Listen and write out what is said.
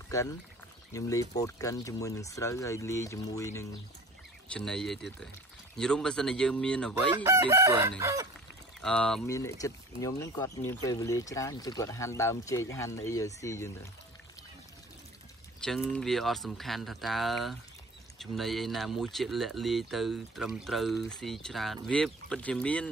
កិនខ្ញុំលាយពោតកិនជាមួយនឹងស្រូវហើយលាយជាមួយនឹងចំណីអីទៀតទៅនិយាយរួមបើសិនជាយើងមានអ្វីយើងធ្វើអាហ្នឹងមានអ្នកចិត្តខ្ញុំហ្នឹងគាត់មានពេលវេលាច្រើនអញ្ចឹងគាត់ហាន់ដើមចេកហាន់អីឲ្យស៊ីចឹងទៅអញ្ចឹងវាអត់សំខាន់ថាតើចំណីអីណាមួយជាក់លាក់លាយទៅត្រឹមត្រូវស៊ីច្រើនវាពិតជាមាន។